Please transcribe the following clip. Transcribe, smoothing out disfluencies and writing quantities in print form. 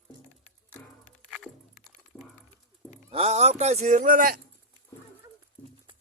เอา ใกล้สิถึงแล้วแหละ